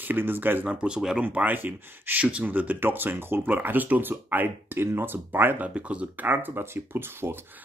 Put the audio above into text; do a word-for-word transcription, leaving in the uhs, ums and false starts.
killing these guys in that brutal way. I don't buy him shooting the, the doctor in cold blood. I just don't, I did not buy that, because the character that he put forth